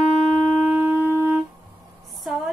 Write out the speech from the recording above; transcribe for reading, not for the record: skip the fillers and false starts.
Sol.